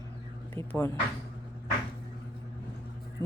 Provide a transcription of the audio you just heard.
People.